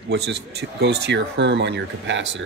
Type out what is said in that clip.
Which goes to your HERM on your capacitor.